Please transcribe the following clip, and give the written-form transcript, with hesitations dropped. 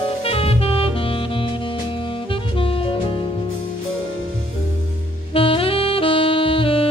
(no speech)